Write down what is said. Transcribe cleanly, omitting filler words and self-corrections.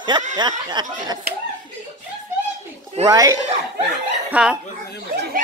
Right? Huh?